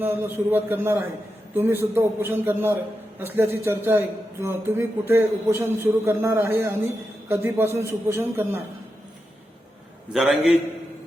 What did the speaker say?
सुरुवात करणार आहे. तुम्ही सुद्धा उपोषण करणार असल्याची चर्चा आहे. तुम्ही कुठे उपोषण सुरू करणार आहे आणि कधीपासून उपोषण करणार? जरांगे.